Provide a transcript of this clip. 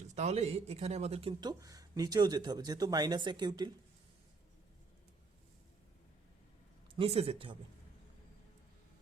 তাহলে এখানে আমাদের কিন্তু নিচেও যেতে হবে, যেহেতু -1 ইউটিল নিচে যেতে হবে।